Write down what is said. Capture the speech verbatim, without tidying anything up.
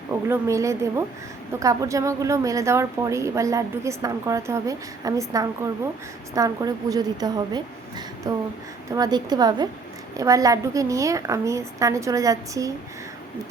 ওগুলো মেলে দেবো। তো কাপড় জামাগুলো মেলে দেওয়ার পরেই এবার লাড্ডুকে স্নান করাতে হবে। আমি স্নান করব, স্নান করে পুজো দিতে হবে, তো তোমরা দেখতে পাবে। এবার লাড্ডুকে নিয়ে আমি স্নানে চলে যাচ্ছি।